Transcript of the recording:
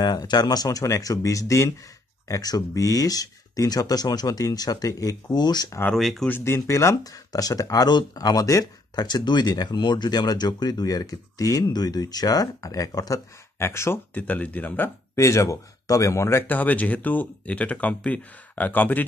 4 মাস সমান সমান 120 দিন, 120, 3 সপ্তাহ সমান সমান 3 সাতে 21, আরও 21 দিন পেলাম, তার সাথে আরও আমাদের থাকছে 2 দিন। এখন মোট যদি আমরা যোগ করি 2 আর কি 3, 2 2 4 আর 1, অর্থাৎ 143 দিন আমরা পেয়ে যাব। তবে মনে রাখতে হবে যেহেতু এটা একটা কম্পিটিটিভ।